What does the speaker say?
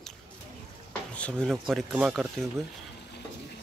सभी लोग परिक्रमा करते हुए।